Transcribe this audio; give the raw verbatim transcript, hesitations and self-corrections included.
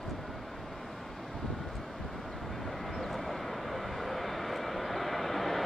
(no speech)